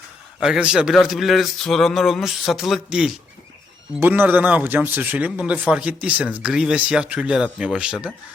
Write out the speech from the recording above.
Arkadaşlar 1+1'leri soranlar olmuş. Satılık değil. Bunları da ne yapacağım size söyleyeyim. Bunda fark ettiyseniz gri ve siyah tüyler atmaya başladı.